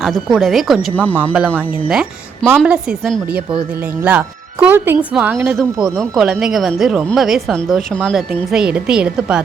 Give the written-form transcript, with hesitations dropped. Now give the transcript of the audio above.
அது கூடவே கொஞ்சமாக மாம்பழம் வாங்கியிருந்தேன். மாம்பழ சீசன் முடிய போகுது இல்லைங்களா? ஸ்கூல் திங்ஸ் வாங்கினதும் போதும், குழந்தைங்க வந்து ரொம்பவே சந்தோஷமாக அந்த திங்ஸை எடுத்து எடுத்து பார்த்து.